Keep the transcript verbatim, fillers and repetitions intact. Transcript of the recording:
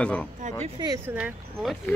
Tá difícil, né? Muito.